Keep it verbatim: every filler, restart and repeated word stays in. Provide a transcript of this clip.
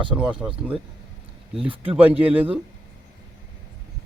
వాసన వాసన వస్తుంది. లిఫ్ట్లు పనిచేయలేదు.